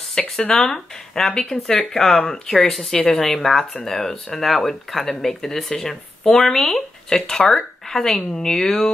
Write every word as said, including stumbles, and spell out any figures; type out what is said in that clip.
Six of them. And I'd be consider um, curious to see if there's any mattes in those, and that would kind of make the decision for me. So Tarte has a new